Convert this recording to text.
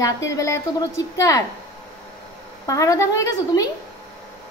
রাতের বেলা এত বড় চিৎকার, পাহারাদার হয়ে গেছো তুমি?